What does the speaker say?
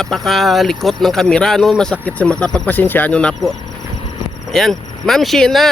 Napakalikot ng kamera, no? Masakit sa mata. Pagpasensyahan nyo na po. Ayan. Ma'am Sheena.